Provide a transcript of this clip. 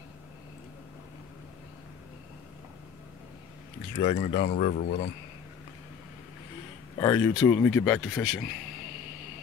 He's dragging it down the river with him. All right, YouTube, let me get back to fishing.